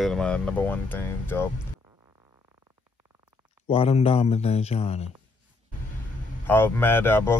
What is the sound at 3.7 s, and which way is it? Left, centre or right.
Speech, centre.